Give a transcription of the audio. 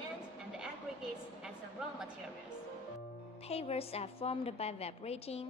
And aggregates as the raw materials. Pavers are formed by vibrating,